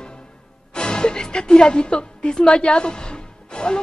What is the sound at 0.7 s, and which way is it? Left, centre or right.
A woman's voice, left.